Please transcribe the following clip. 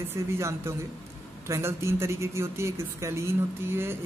से भी जानते होंगे। ट्रायंगल तीन तरीके की होती है, एक स्केलीन होती है,